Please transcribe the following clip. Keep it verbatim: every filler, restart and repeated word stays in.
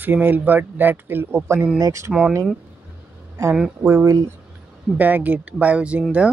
Female bud that will open in next morning, and we will bag it by using the.